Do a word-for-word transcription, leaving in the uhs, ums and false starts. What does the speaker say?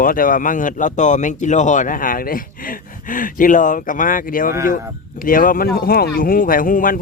แต่ว่ามาเงิดเราต่อแมงกิโลนะหากเด้ จิโลก็มาเดี๋ยวมันอยู่เดี๋ยวว่ามันห้องอยู่หูไผหูมัน.